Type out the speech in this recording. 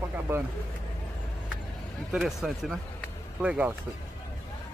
Copacabana. Interessante, né? Legal isso aí.